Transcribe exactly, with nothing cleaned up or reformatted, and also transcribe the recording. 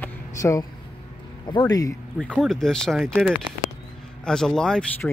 So I've already recorded this. I did it as a live stream.